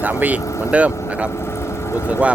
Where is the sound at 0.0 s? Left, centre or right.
Right.